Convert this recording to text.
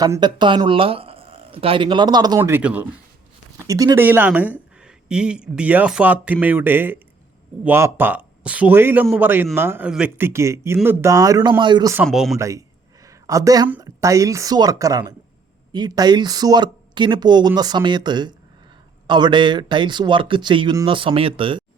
കണ്ടെത്താനുള്ള കാര്യങ്ങളാണ് നടന്നുകൊണ്ടിരിക്കുന്നത്. ഇതിനിടയിലാണ് ഈ ദിയ ഫാത്തിമയുടെ വാപ്പ സുഹൈൽ എന്ന് പറയുന്ന വ്യക്തിക്ക് ഇന്ന് ദാരുണമായൊരു സംഭവമുണ്ടായി. അദ്ദേഹം ടൈൽസ് വർക്കറാണ്. ഈ ടൈൽസ് വർക്കിന് പോകുന്ന സമയത്ത്, അവിടെ ടൈൽസ് വർക്ക് ചെയ്യുന്ന സമയത്ത്